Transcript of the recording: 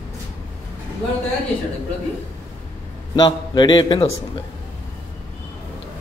ఇవాళ తయారు చేశాడు ఇప్పుడు అది? నా రెడీ అయిపోయింది, వస్తుంది.